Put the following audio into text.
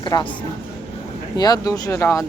Прекрасно. Я дуже рада.